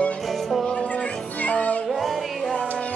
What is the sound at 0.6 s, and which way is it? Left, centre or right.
Music, left.